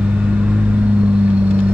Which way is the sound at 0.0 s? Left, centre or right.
Right.